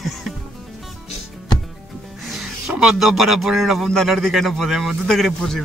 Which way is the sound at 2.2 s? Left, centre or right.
Centre.